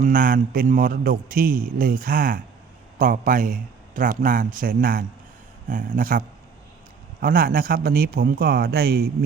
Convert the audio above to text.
ำนานเป็นมรดกที่เลอค่า ต่อไปตราบนานแสนนาน นะครับ เอาละนะครับวันนี้ผมก็ได้